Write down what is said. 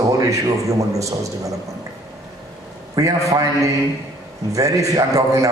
The whole issue of human resource development. We are finding very few, I'm talking now.